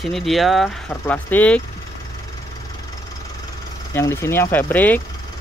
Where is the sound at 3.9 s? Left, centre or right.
Centre.